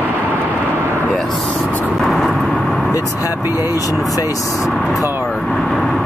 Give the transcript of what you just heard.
Yes. It's cool. It's Happy Asian Face Car.